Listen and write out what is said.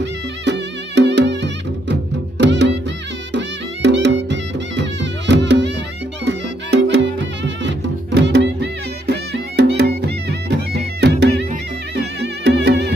(no speech)